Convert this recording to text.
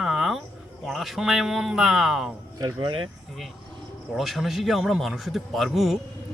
পড়াশোনায় মন দাও। তারপরে? পড়াশোনা শিখে আমরা মানুষ হতে পারবো।